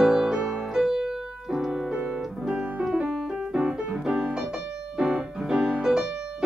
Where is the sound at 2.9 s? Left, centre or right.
Centre.